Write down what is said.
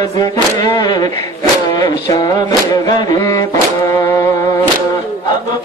दे शाम गरीबा। अब।